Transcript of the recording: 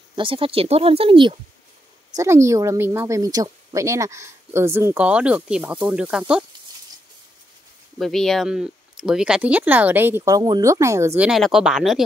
Nó sẽ phát triển tốt hơn rất là nhiều. Rất là nhiều là mình mang về mình trồng. Vậy nên là ở rừng có được thì bảo tồn được càng tốt. Bởi vì cái thứ nhất là ở đây thì có nguồn nước này, ở dưới này là có bản nữa thì.